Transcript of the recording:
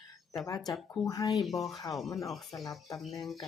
แต่ว่าจับคู่ให้บ่เข้า มันออกสลับตำแหน่งกัน